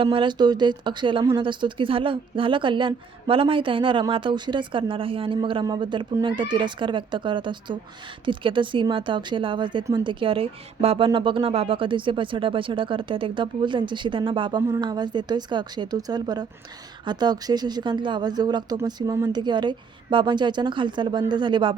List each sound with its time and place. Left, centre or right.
0.0 s speech: right